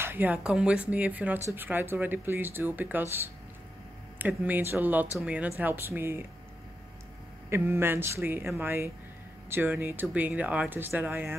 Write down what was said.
Yeah, come with me. If you're not subscribed already, please do, because it means a lot to me and it helps me immensely in my journey to being the artist that I am.